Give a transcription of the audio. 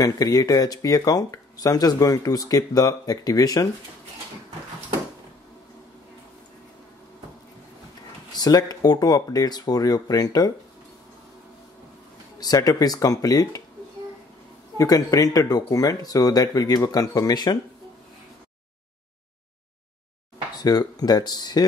And create a HP account. So I'm just going to skip the activation. Select auto updates for your printer. Setup is complete. You can print a document, so that will give a confirmation. So that's here.